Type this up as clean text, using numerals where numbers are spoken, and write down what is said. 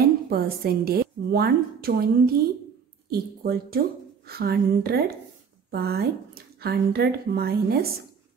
10%, 120 equal to 100 by 100 minus.